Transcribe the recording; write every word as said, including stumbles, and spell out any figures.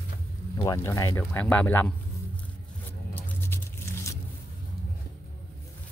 Hoành chỗ này được khoảng ba mươi lăm.